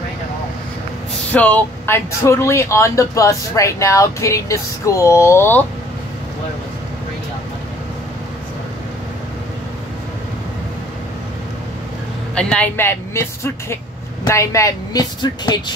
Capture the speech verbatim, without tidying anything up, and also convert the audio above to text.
So, I'm totally on the bus right now, getting to school. What it was rainy on Monday. And I'm at Mister K- and I'm at Mister Kitchen.